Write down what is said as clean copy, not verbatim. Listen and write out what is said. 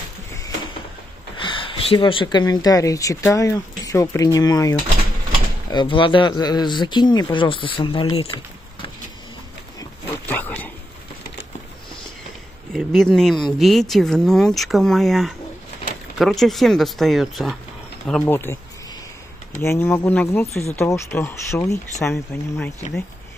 Все ваши комментарии читаю, все принимаю. Влада, закинь мне, пожалуйста, сандалеты. Вот так вот. Бедные дети, внучка моя. Короче, всем достается работы. Я не могу нагнуться из-за того, что швы, сами понимаете, да?